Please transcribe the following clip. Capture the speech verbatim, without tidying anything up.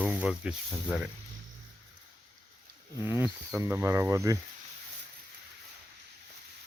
Vazgeçmezleri. Hmm, sen de merhaba de.